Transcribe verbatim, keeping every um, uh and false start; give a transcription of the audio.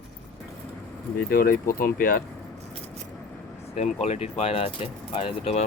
ভিডিওর এই প্রথম পেয়ার, সেম কোয়ালিটির পায়রা আছে। পায়রা দুটো।